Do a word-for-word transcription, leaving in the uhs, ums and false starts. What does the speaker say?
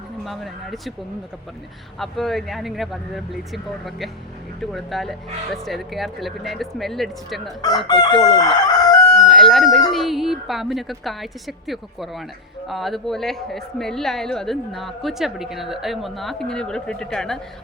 മാമൻ എന്നെ അടിച്ച് കൊന്നു എന്നൊക്കെ പറഞ്ഞ്. അപ്പോൾ ഞാനിങ്ങനെ പറഞ്ഞത് ബ്ലീച്ചിങ് പൗഡറൊക്കെ ഇട്ട് കൊടുത്താൽ ബെസ്റ്റ്, അത് കയറത്തില്ല. പിന്നെ അതിന്റെ സ്മെല്ലടിച്ചിട്ടങ്ങ് പൊയ്ക്കോളുമില്ല. എല്ലാവരും പറയും, ഈ ഈ പാമ്പിനൊക്കെ കാഴ്ചശക്തിയൊക്കെ കുറവാണ്. ആ, അതുപോലെ സ്മെല്ലായാലും അത് നാക്കുവച്ചാണ് പിടിക്കണത്. അത് നാക്കിങ്ങനെ വെളുപ്പിട്ടിട്ടാണ്.